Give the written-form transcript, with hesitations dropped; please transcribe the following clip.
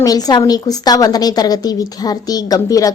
ಮೇಲ್ಛಾವಣಿ ಕುಸಿತ, 1ನೇ ತರಗತಿ ವಿದ್ಯಾರ್ಥಿ ಗಂಭೀರ.